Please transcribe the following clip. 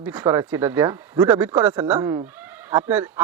Bit করাচ্ছি এটা দিয়া। দুটা বিট করেছেন না? হুম। আপনার।